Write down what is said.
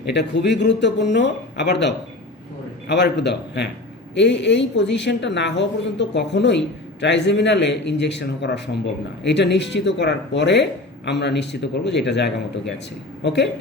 এটা খুবই গুরুত্বপূর্ণ। আবার দাও, আবার একটু দাও। হ্যাঁ, এই পজিশনটা না হওয়া পর্যন্ত কখনোই ট্রাইজেমিনালে ইনজেকশন করা সম্ভব না। এটা নিশ্চিত করার পরে আমরা নিশ্চিত করব যে এটা জায়গা মতো গেছে। ওকে।